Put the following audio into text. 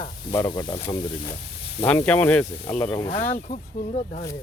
12 কাঠা, আলহামদুলিল্লাহ। ধান কেমন হয়েছে আল্লাহর রহমতে? ধান খুব সুন্দর ধান।